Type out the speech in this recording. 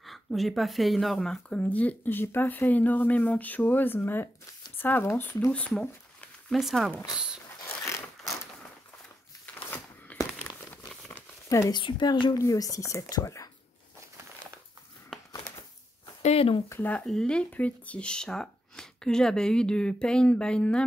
J'ai pas fait énorme, hein, comme dit, j'ai pas fait énormément de choses, mais ça avance doucement, mais ça avance. Elle est super jolie aussi cette toile. Et donc là, les petits chats que j'avais eu de Paint by.